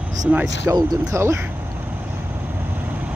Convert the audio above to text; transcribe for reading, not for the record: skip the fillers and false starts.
It's a nice golden color.